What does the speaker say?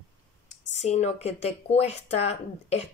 Sino que te cuesta.